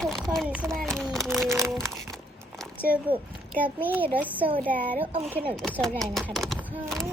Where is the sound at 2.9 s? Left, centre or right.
Centre.